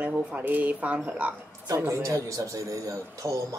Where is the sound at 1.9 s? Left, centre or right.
Right.